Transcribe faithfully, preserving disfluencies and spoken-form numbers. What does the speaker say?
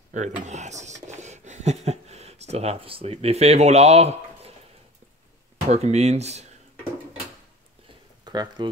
Or the molasses. Still half asleep. Les fèves au lard. Pork and beans. Crack those.